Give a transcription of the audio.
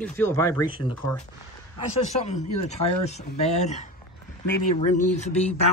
You feel a vibration in the car. I said something, either the tires bad, maybe a rim needs to be balanced.